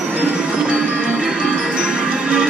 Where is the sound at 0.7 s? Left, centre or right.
Right.